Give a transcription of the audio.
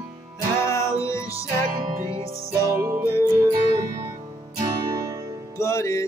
I wish I could be sober, but it.